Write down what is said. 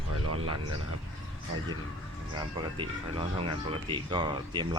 คอยล์ร้อน run กันนะครับคอยล์เย็นทำงานปกติคอยล์ร้อนทำงานปกติก็เตรียม